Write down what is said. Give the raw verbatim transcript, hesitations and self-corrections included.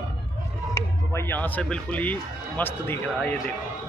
तो भाई यहाँ से बिल्कुल ही मस्त दिख रहा है, ये देखो।